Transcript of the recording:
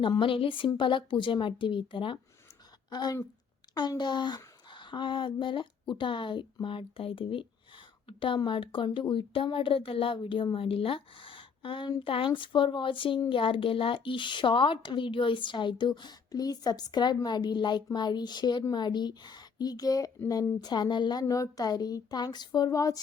ನಮ್ಮ ಮನೇಲಿ ಸಿಂಪಲಾಗಿ ಪೂಜೆ ಮಾಡ್ತೀವಿ ಈ ಥರ. ಆ್ಯಂಡ್ ಆದಮೇಲೆ ಊಟ ಮಾಡ್ತಾಯಿದ್ದೀವಿ. ಊಟ ಮಾಡಿಕೊಂಡು, ಊಟ ಮಾಡಿರೋದೆಲ್ಲ ವಿಡಿಯೋ ಮಾಡಿಲ್ಲ. And thanks for watching. ಯಾರಿಗೆಲ್ಲ ಈ ಶಾರ್ಟ್ ವಿಡಿಯೋ ಇಷ್ಟ ಆಯಿತು, ಪ್ಲೀಸ್ ಸಬ್ಸ್ಕ್ರೈಬ್ ಮಾಡಿ, ಲೈಕ್ ಮಾಡಿ, ಶೇರ್ ಮಾಡಿ. ಹೀಗೆ ನನ್ನ ಚಾನಲ್ನ ನೋಡ್ತಾಯಿರಿ. Thanks for watching.